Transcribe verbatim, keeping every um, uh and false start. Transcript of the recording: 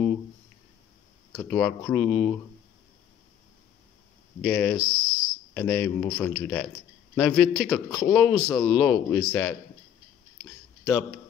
Ketua Kru, guest, and then move on to that. Now, if you take a closer look, is that the